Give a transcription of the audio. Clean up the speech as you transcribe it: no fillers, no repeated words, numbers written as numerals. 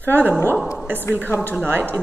Furthermore, as will come to light in